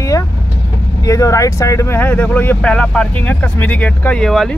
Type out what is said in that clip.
ये जो right side में है देख लो, ये पहला पार्किंग है कश्मीरी गेट का, ये वाली।